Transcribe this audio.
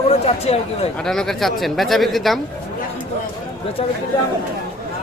করে চাচ্ছি আর কি ভাই। 58 করে চাচ্ছেন। বেচা বিক্রির দাম? বেচা বিক্রির দাম।